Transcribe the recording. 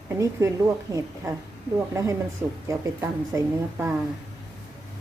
อันนี้คือลวกเห็ดค่ะ ลวกแล้วให้มันสุกจะเอาไปตำใส่เนื้อปลา